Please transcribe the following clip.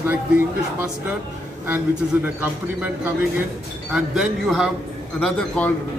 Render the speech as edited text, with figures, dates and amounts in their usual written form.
Like the English mustard, and which is an accompaniment coming in, and then you have another called